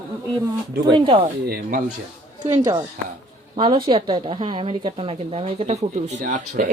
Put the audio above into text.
Twin tower. Malaysia. Twin tower. হ্যাঁ। মালয়েশিয়ারটা এটা, হ্যাঁ, আমেরিকারটা না কিন্তু, আমেরিকাটা ফুটুস। এটা 800।